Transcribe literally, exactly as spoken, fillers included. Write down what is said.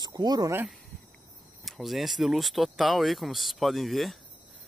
Escuro, né? Ausência de luz total aí, como vocês podem ver.